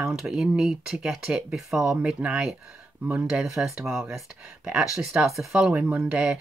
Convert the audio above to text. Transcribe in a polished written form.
But you need to get it before midnight, Monday the 1st of August. But it actually starts the following Monday.